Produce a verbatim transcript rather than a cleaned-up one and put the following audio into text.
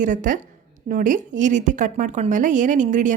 ಇರುತ್ತೆ ನೋಡಿ. ಈ ರೀತಿ ಕಟ್ ಮಾಡ್ಕೊಂಡ್ಮೇಲೆ ಏನೇನು ಇಂಗ್ರೀಡಿಯೆಂಟ್ಸ್.